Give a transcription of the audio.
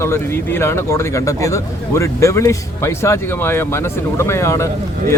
എന്നുള്ളൊരു രീതിയിലാണ് കോടതി കണ്ടെത്തിയത്. ഒരു ഡെവിളിഷ് പൈശാചികമായ മനസ്സിന് ഉടമയാണ്.